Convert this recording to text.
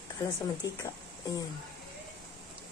Kalat sa mantika. Ayan.